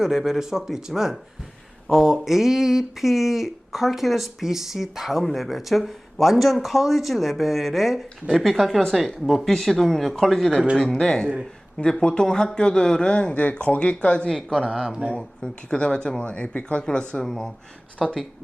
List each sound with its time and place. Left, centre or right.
0.0 s speech: centre
10.5 s speech: centre
10.8 s speech: centre
14.5 s speech: centre
18.0 s speech: centre